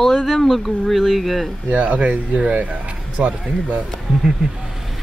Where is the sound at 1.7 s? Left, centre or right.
Right.